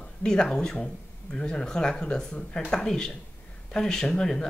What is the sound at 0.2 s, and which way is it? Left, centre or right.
Speech, centre.